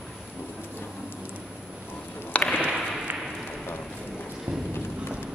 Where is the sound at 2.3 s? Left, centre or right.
Left.